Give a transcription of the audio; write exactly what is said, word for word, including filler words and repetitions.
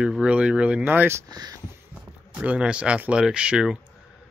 Really, really nice. Really nice athletic shoe.